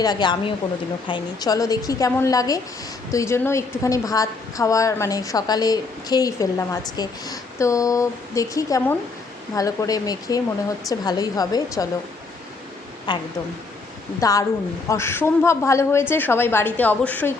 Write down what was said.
আগে আমিও কোনোদিনও খাইনি। চলো দেখি কেমন লাগে। তো এই জন্য একটুখানি ভাত খাওয়ার মানে সকালে খেয়েই ফেললাম আজকে। তো দেখি কেমন, ভালো করে মেখে মনে হচ্ছে ভালোই হবে। চলো, একদম দারুণ, অসম্ভব ভালো হয়েছে। সবাই বাড়িতে অবশ্যই।